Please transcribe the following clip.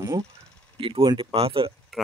ఇటువంటి పాత.